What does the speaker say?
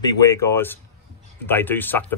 Beware, guys, they do suck the